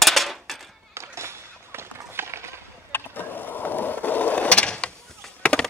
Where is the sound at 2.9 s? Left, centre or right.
Left.